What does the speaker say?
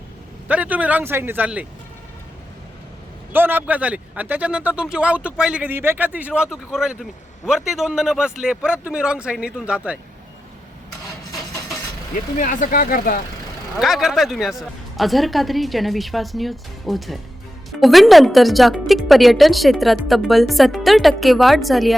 तरी तुम्ही रॉंग साईडने चालले. दोन अपघात झाले आणि त्याच्यानंतर तुमची वाहतूक पाहिली कधी? बेकायदेशीर वाहतूक करू राहिले तुम्ही. वरती दोन जण बसले, परत तुम्ही रॉंग साईडने इथून जाताय. हे तुम्ही असं का करता? काय करताय तुम्ही असं? अझर कादरी, जनविश्वास न्यूज, ओझर. कोविडनंतर जागतिक पर्यटन क्षेत्रात तब्बल 70% वाढ झाली.